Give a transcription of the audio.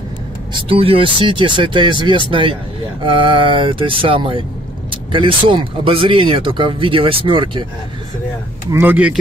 Студио Сити с этой известной, этой самой колесом обозрения, только в виде восьмерки. Зря. Многие.